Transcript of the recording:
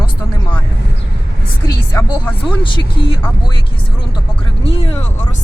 Просто немає. Скрізь або газончики, або якісь ґрунтопокривні.